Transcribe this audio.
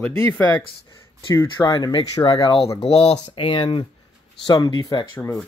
The defects to trying to make sure I got all the gloss and some defects removed.